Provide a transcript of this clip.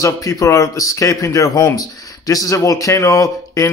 Of people are escaping their homes. This is a volcano in